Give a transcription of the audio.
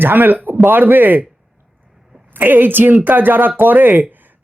ঝামেলা বাড়বে, এই চিন্তা যারা করে।